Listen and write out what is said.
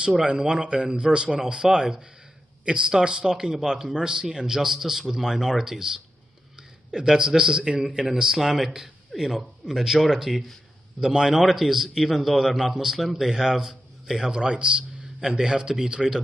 Surah in verse 105, it starts talking about mercy and justice with minorities. This is in an Islamic, majority. The minorities, even though they're not Muslim, they have rights and they have to be treated.